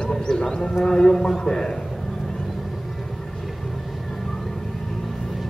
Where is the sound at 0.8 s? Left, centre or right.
Centre.